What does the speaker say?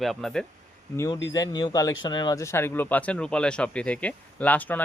আপনাদের। New design, new কালেকশনের মাঝে শাড়িগুলো পাচ্ছেন রূপালয় শপটি থেকে। Last on.